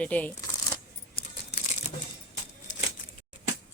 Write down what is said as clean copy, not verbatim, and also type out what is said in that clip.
Day.